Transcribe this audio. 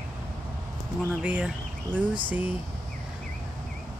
Wanna be a Lucy.